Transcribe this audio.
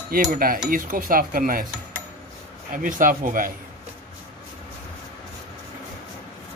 ये बेटा इसको साफ करना है ऐसे, अभी साफ होगा ये।